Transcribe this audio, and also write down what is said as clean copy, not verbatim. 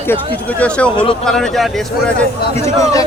কিছু কিছু এসে হলুদ কালারের যারা ড্রেস পরে আছে, কিছু কিছু।